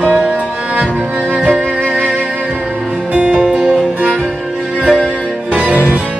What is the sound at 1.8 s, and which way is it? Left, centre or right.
Music, right.